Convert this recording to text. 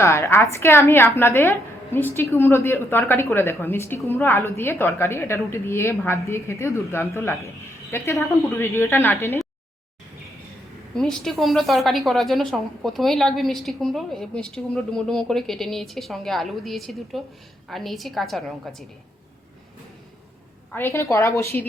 আর আজকে আমি আপনাদের মিষ্টি কুমড়ো দিয়ে তরকারি করে দেখো। মিষ্টি কুমড়ো আলু দিয়ে তরকারি, এটা রুটি দিয়ে ভাত দিয়ে খেতেও দুর্দান্ত লাগে। দেখতে থাকুন পুরো ভিডিওটা না টেনে। মিষ্টি কুমড়ো তরকারি করার জন্য প্রথমেই লাগবে মিষ্টি কুমড়ো। এই মিষ্টি কুমড়ো ডুমো ডুমো করে কেটে নিয়েছি, সঙ্গে আলু দিয়েছি দুটো, আর নিয়েছি কাঁচা লঙ্কা চিড়ে। আর এখানে কড়া বসিয়ে।